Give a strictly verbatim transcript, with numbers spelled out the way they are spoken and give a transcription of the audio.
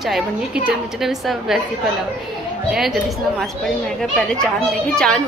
चाय बन गई, किचन विचन में सब वैसे फैला हुआ। मैं जल्दी से नमाज़ पढ़ी, मैं कहा पहले चांद देखे, चांद।